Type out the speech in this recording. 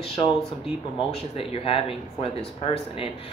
Show some deep emotions that you're having for this person. And